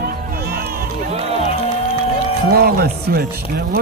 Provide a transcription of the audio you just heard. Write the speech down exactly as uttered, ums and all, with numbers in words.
Flawless switch. And it looks